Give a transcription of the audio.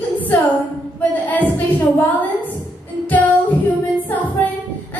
Concerned by the escalation of violence, untold human suffering, and